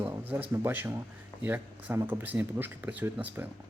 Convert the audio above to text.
От зараз ми бачимо, як саме компресійні подушки працюють на спину.